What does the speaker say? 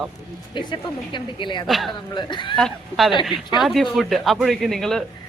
വിശപ്പ് മുഖ്യം പിക്കില്ലേ, അതുകൊണ്ട് നമ്മള് അതെ, ആദ്യം ഫുഡ്. അപ്പോഴേക്കും നിങ്ങൾ.